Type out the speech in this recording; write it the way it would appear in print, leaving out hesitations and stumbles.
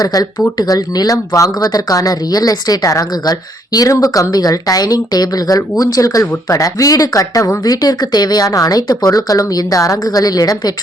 பூட்டுகள், நிலம் வாங்குவதற்கான real estate அரங்குகள், இரும்பு கம்பிகள், டைனிங் டேபிள்கள், ஊஞ்சல்கள் உட்பட வீடு கட்டவும் வீட்டிற்கு தேவையான அனைத்து பொருட்களும் இந்த அரங்குகளில் இடம்பெற்று.